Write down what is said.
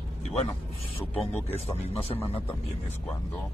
Y bueno, supongo que esta misma semana también es cuando